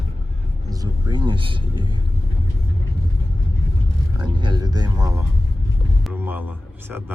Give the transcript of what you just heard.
Зупинюсь і. А ні, людей мало. Мало. Вся.